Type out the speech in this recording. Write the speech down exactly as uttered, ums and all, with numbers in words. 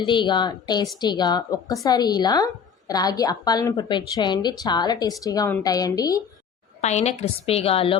హెల్తీగా, టేస్టీగా ఒక్కసారి ఇలా రాగి అప్పాలను ప్రిపేర్ చేయండి, చాలా టేస్టీగా ఉంటాయండి. పైన క్రిస్పీగా.